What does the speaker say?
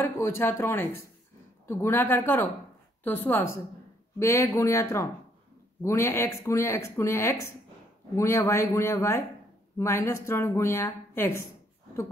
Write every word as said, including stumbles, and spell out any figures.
ઓછા ત્રણ એક્સ. તો ગુણાકાર કરો તો શું આવશે? બે ગુણ્યા ત્રણ ગુણ્યા એક્સ ગુણ્યા એક્સ ગુણ્યા એક્સ ગુણ્યા વાય ગુણ્યા વાય માઇનસ ત્રણ ગુણ્યા એક્સ. તો.